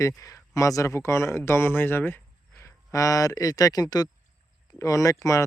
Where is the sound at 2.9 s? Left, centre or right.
Left.